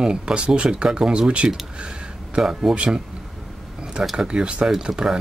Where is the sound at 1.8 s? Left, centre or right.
Centre.